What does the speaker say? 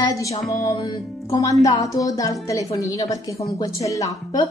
Diciamo, comandato dal telefonino, perché comunque c'è l'app.